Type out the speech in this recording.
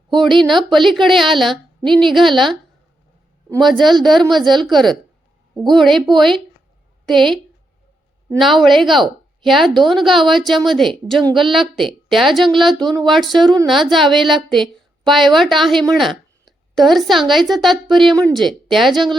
होडीनं पलीकडे आला नि निघाला मजल दर मजल करत. घोडेपोय ते नावळेगाव ह्या दोन गावाच्या मध्ये जंगल लागते. त्या जंगलातून वाटसरूंना जावे लागते. पायवाट आहे म्हणा. तर सांगायचं तात्पर्य म्हणजे त्या जंगलात.